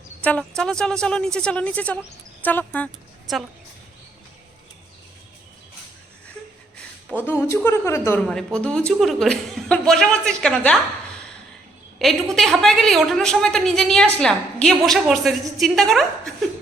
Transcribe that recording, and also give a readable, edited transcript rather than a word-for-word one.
চলো চলো চলো চলো, নিচে চলো, নিচে চলো, চলো, হ্যাঁ চলো। পদু উঁচু করে করে দৌড় মারে, পদু উঁচু করে করে। বসে পড়ছিস কেন? যা, এইটুকুতেই হাঁপায় গেলি। ওঠানোর সময় তো নিজে নিয়ে আসলাম, গিয়ে বসে পড়ছে, চিন্তা করো।